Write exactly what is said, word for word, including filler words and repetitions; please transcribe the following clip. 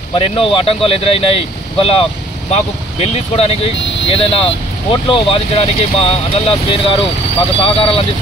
మరి ఎన్నో ఆటంకాలు ఎదురైనాయి. ఇవాళ మాకు బెయిల్ తీసుకోవడానికి ఏదైనా కోర్టులో వాదించడానికి మా అన్నల్దాస్ వేణు గారు మాకు సహకారాలు అందిస్తున్నారు.